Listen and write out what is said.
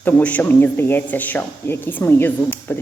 Тому що мені здається, що якісь мої зуби.